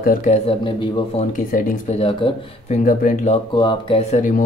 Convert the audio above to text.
कर कैसे अपने वीवो फ़ोन की सेटिंग्स पे जाकर फिंगरप्रिंट लॉक को आप कैसे रिमूव।